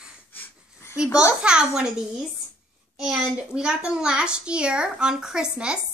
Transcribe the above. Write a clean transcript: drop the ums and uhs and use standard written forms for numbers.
We both have one of these, and we got them last year on Christmas.